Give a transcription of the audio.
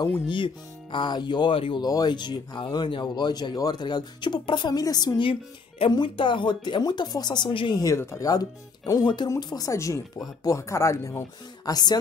Unir a Yori, o Lloyd, a Anya, o Lloyd, a Yori, tá ligado? Tipo, pra família se unir é muita forçação de enredo, tá ligado? É um roteiro muito forçadinho, porra. Porra, caralho, meu irmão. A cena